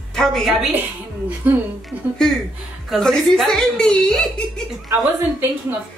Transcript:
Tell me. Gabby? Who? Because if you say me, I wasn't thinking of.